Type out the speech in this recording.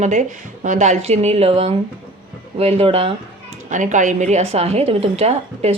मध्ये दालचिनी, लवंग, वेलदोडा आणि काळी मिरी असं आहे. तुम्ही तुमच्या टेस्ट.